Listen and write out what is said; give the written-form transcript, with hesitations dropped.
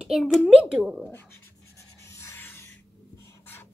In the middle.